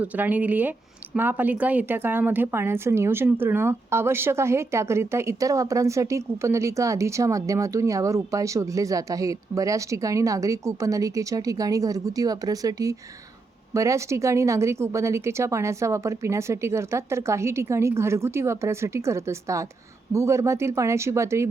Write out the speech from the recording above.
सूत्रांनी दिली आहे. महापालिका येत्या काळामध्ये पाण्याचं नियोजन करणं आवश्यक आहे. त्याकरिता इतर वापरांसाठी कूपनलिका आदीच्या माध्यमातून यावर उपाय शोधले जात आहेत. बऱ्याच ठिकाणी नागरिक कूपनलिकेच्या ठिकाणी घरगुती वापरासाठी बऱ्याच ठिकाणी नागरिक कूपनलिकेच्या पाण्याचा वापर पिण्यासाठी करतात, तर काही ठिकाणी घरगुती वापरासाठी करत असतात. भूगर्भातील पाण्याची पातळी.